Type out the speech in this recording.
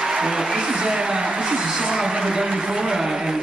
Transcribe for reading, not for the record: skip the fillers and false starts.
Well, this is a song I've never done before, and.